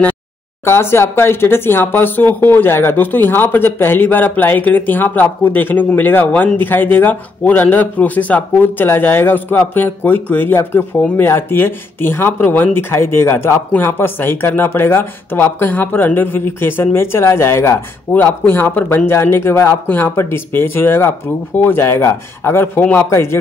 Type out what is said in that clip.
प्रकार से आपका स्टेटस यहाँ पर शो हो जाएगा। दोस्तों यहाँ पर जब पहली बार अप्लाई करें तो यहाँ पर आपको देखने को मिलेगा 1 दिखाई देगा और अंडर प्रोसेस आपको चला जाएगा। उसको आपको यहाँ कोई क्वेरी आपके फॉर्म में आती है तो यहाँ पर 1 दिखाई देगा, तो आपको यहाँ पर सही करना पड़ेगा, तो आपका यहाँ पर अंडर वेरिफिकेशन में चला जाएगा और आपको यहाँ पर बन जाने के बाद आपको यहाँ पर डिस्पैच हो जाएगा, अप्रूव हो जाएगा। अगर फॉर्म आपका रिजेक्ट।